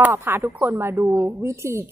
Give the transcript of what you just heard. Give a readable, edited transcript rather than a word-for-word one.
พาทุกคนมาดูวิธี